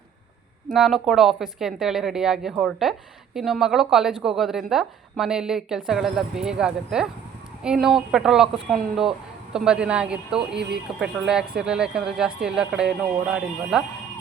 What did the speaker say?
ನಾನು ಕೂಡ ಆಫೀಸ್ಗೆ ಅಂತೇಳಿ ರೆಡಿಯಾಗಿ ಹೊರಟೆ. ಇನ್ನು ಮಗಳು ಕಾಲೇಜ್ಗೆ ಹೋಗೋದ್ರಿಂದ ಮನೆಯಲ್ಲಿ ಕೆಲಸಗಳೆಲ್ಲ ಬೇಗ ಆಗುತ್ತೆ. ಇನ್ನು ಪೆಟ್ರೋಲ್ ಹಾಕಿಸ್ಕೊಂಡು ತುಂಬ ದಿನ ಆಗಿತ್ತು. ಈ ವೀಕ್ ಪೆಟ್ರೋಲೇ ಹಾಕ್ಸಿರ್ಲಿಲ್ಲ, ಯಾಕೆಂದರೆ ಜಾಸ್ತಿ ಎಲ್ಲ ಕಡೆ ಏನೂ ಓಡಾಡಿಲ್ವಲ್ಲ.